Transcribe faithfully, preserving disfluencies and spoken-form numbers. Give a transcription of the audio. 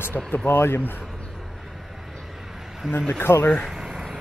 Up the volume and then the color.